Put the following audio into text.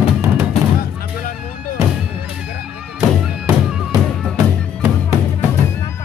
Sambilan mundur. Bergerak.